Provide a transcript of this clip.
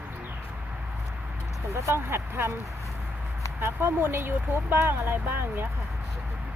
ผมก็ต้องหัดทำหาข้อมูลใน YouTube บ้างอะไรบ้างเงี้ยค่ะ